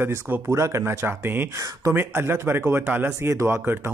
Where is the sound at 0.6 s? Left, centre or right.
Right.